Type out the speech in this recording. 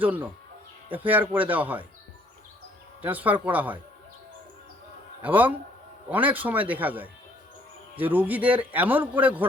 জন্য এফআইআর করে দেওয়া হয়, ট্রান্সফার করা হয়। এবং অনেক সময় দেখা যায় যে রোগীদের এমন করে।